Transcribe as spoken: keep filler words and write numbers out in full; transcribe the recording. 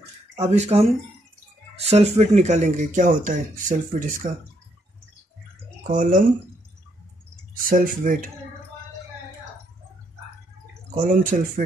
अब इसका हम सेल्फ वेट निकालेंगे, क्या होता है सेल्फ वेट इसका, column self weight, column self weight.